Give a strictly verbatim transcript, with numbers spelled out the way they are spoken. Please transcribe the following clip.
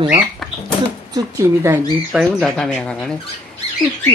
メよ。つ、つっちーみたいにいっぱい産んだらダメやからね。ツッチー。